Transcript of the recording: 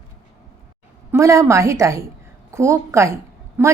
मला माहीत आहे खूप काही.